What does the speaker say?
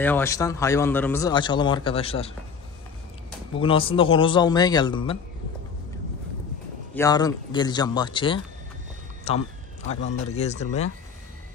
Yavaştan hayvanlarımızı açalım arkadaşlar. Bugün aslında horozu almaya geldim ben. Yarın geleceğim bahçeye. Tam hayvanları gezdirmeye.